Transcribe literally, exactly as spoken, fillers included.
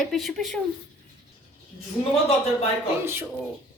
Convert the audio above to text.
পিসু পিসু। সুন্দর মতো দরজার বাইর কর। পিসু।